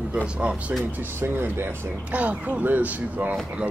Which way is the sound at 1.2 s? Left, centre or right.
Right.